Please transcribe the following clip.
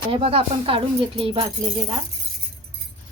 हे बघा, आपण काढून घेतली ही भाजलेली डाळ.